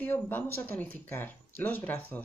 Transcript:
Vamos a tonificar los brazos.